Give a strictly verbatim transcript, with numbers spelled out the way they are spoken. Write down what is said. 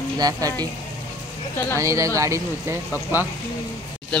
जायसाठी. आणि इथं गाडी होते पप्पा. इथं.